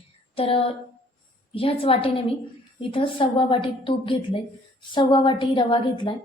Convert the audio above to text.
तर ह्याच वाटीने मी इथं 1.25 वाटी तूप घेतलं आहे, 1.25 वाटी रवा घेतला आहे.